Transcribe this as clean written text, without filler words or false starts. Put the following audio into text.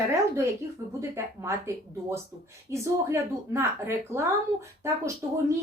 Джерел, до яких ви будете мати доступ. І з огляду на рекламу, також того місця,